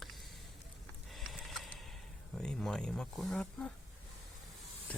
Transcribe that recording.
Виймаємо акуратно.